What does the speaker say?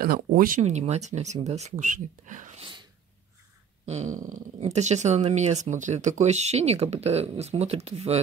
Она очень внимательно всегда слушает. Это сейчас она на меня смотрит. Такое ощущение, как будто смотрит в